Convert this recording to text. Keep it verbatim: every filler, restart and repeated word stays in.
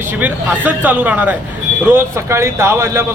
शिबिर असंच चालू राहणार आहे. रोज सकाळी दहा वाजल्यापासून.